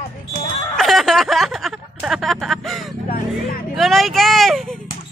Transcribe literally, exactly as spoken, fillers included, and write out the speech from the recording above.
Gunoy ke!